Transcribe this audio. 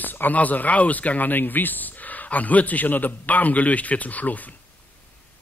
An ass erausgang an eng Wiss an huet sech ënnert e Bam geluecht fir ze schlofen.